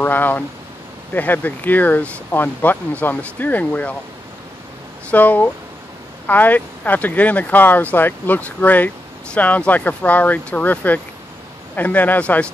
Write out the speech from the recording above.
Around, they had the gears on buttons on the steering wheel. So I, after getting the car, I was like, looks great, sounds like a Ferrari, terrific. And then as I